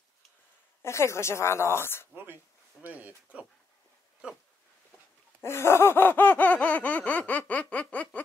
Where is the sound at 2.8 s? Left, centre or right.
Centre.